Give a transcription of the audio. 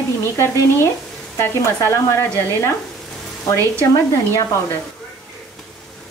धीमी कर देनी है ताकि मसाला हमारा जले ना। और 1 चम्मच धनिया पाउडर।